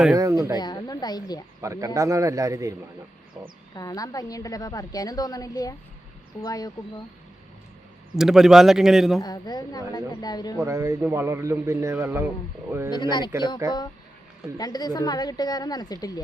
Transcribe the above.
അങ്ങനെയൊന്നും ഉണ്ടായിട്ടില്ല. ഒന്നും ഉണ്ടായില്ല. പറിക്കണ്ടെന്നാണ് എല്ലാവരും തീരുമാനം. അപ്പോൾ കാണാൻ ഭംഗിയുണ്ടല്ലോ, അപ്പൊ പറിക്കാനും തോന്നണില്ല പൂവായി നോക്കുമ്പോ. ഇതിന്റെ പരിപാലനമൊക്കെ എങ്ങനെയായിരുന്നു? അത് ഞങ്ങളെല്ലാവരും കുറേ കഴിഞ്ഞ് വളരലും പിന്നെ വെള്ളം പിന്നെ നനയ്ക്കും. നനയ്ക്കലൊക്കെ. ഇപ്പൊ 2 ദിവസം മഴ കിട്ടുക കാരണം നനച്ചിട്ടില്ല.